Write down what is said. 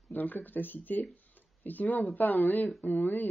Dans le cas que tu as cité, effectivement, on peut pas à un moment donné,